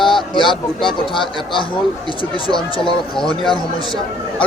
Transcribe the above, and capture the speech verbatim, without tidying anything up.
ইয়াত দুটা কথা, এটা হ'ল কিছু কিছু অঞ্চলৰ খহনীয়াৰ সমস্যা। আৰু।